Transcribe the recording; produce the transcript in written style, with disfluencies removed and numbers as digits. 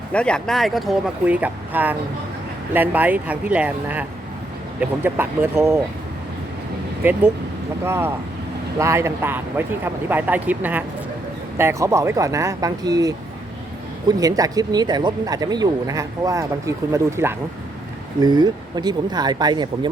แล้วอยากได้ก็โทรมาคุยกับทาง แลนไบค์ทางพี่แลนนะฮะ เดี๋ยวผมจะปักเบอร์โทร Facebook แล้วก็ ไลน์ต่างๆ ไว้ที่คำอธิบายใต้คลิปนะฮะ แต่ขอบอกไว้ก่อนนะ บางที คุณเห็นจากคลิปนี้แต่รถมันอาจจะไม่อยู่นะฮะ เพราะว่าบางทีคุณมาดูทีหลัง หรือบางทีผมถ่ายไปเนี่ยผมยัง